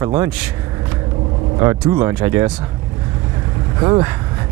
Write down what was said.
For lunch. To lunch, I guess.